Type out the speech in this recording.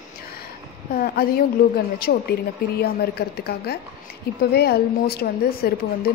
அதையும் க்ளூ கன் வச்சு ஒட்டிடுங்க பிரியாமல் இருக்கிறதுக்காக. இப்போவே ஆல்மோஸ்ட் வந்து செருப்பு வந்து.